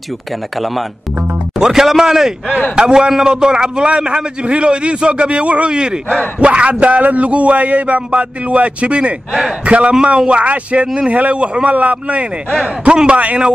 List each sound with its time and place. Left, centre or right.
1.6 s a man's voice: centre; by 13.4 s right